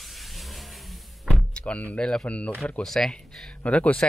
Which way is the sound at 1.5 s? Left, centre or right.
Left.